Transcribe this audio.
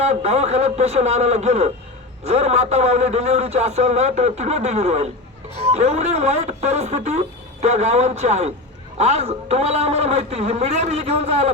दवाखान्यात पेशंट आणायला गेलं, जर माता माऊली डिलिव्हरीची असेल ना, तर तिकडे डिलिव्हरी होईल. एवढी वाईट परिस्थिती त्या गावांची आहे. आज तुम्हाला आम्हाला माहिती, ही मीडिया बी घेऊन जायला.